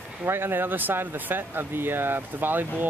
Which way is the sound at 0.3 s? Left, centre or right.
Right.